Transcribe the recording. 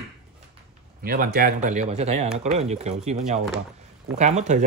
Nếu bạn tra trong tài liệu bạn sẽ thấy là nó có rất là nhiều kiểu sim với nhau và cũng khá mất thời gian.